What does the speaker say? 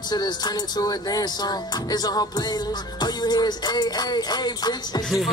To this, turn it to a dance song. It's on her playlist. All you hear is A, A, A, bitch.